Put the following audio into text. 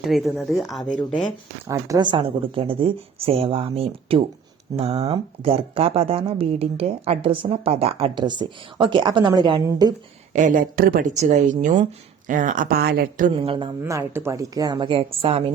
എഴുതുന്നത് അവരുടെ അഡ്രസ്സാണ് കൊടുക്കേണ്ടത്. സേവാമേം ടു നാം ഗർക്ക പതാന വീടിന്റെ അഡ്രസ്സിന് പത അഡ്രസ്സ്. ഓക്കെ, അപ്പം നമ്മൾ രണ്ട് ലെറ്റർ പഠിച്ചു കഴിഞ്ഞു. അപ്പോൾ ആ ലെറ്റർ നിങ്ങൾ നന്നായിട്ട് പഠിക്കുക. നമുക്ക് എക്സാമിന്.